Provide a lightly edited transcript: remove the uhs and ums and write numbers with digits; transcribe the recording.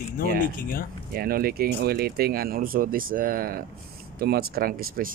No leaking, huh? Yeah, no leaking, oil eating, and also this too much crankcase pressure.